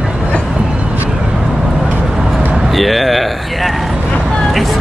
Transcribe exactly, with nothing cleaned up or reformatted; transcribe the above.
Yeah. Yeah. It's